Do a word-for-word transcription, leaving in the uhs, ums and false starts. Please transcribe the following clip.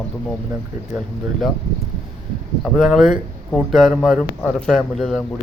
നോമ്പിന് ഞങ്ങൾക്ക് കിട്ടി, അൽഹംദുലില്ലാ. അപ്പോൾ ഞങ്ങൾ കൂട്ടുകാരന്മാരും അവരുടെ ഫാമിലി എല്ലാം കൂടി.